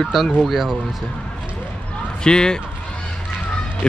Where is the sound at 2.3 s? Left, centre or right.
Centre.